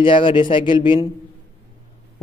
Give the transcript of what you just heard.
जाएगा रिसाइकिल बिन।